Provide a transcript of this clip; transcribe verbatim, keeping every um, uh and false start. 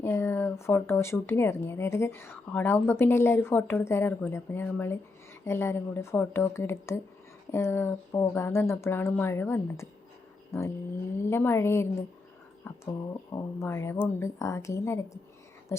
ഫോട്ടോഷൂട്ടിന് ഇറങ്ങി. അതായത് ഓണാവുമ്പോൾ പിന്നെ എല്ലാവരും ഫോട്ടോ എടുക്കാൻ ഇറങ്ങുമല്ലോ. അപ്പോൾ നമ്മൾ എല്ലാവരും കൂടി ഫോട്ടോ ഒക്കെ എടുത്ത് പോകാൻ നിന്നപ്പോഴാണ് മഴ വന്നത്. നല്ല മഴയായിരുന്നു. അപ്പോൾ മഴ കൊണ്ട് ആകെ നനഞ്ഞ്.